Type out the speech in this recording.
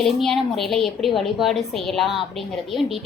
எளிமையான முறையில் எப்படி வழிபாடு செய்யலாம் அப்படிங்கிறதையும்.